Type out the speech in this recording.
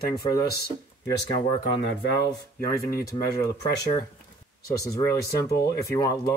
Thing for this, you're just going to work on that valve. You don't even need to measure the pressure. So this is really simple. If you want low